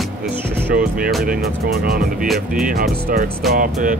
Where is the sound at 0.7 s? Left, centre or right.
Right.